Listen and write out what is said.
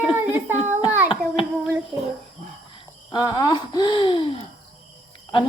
Mag-asawa. Ito may bubulok sa'yo. Oo. Ano?